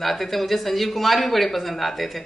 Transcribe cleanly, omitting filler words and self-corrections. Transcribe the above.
आते थे, मुझे संजीव कुमार भी बड़े पसंद आते थे।